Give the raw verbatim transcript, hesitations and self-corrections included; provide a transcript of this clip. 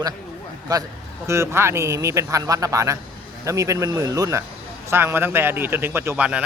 นะ ก็คือพระนี่มีเป็นพันวัดนะป่านะ แล้วมีเป็นหมื่นๆรุ่นอ่ะ สร้างมาตั้งแต่อดีตจนถึงปัจจุบันนะนะ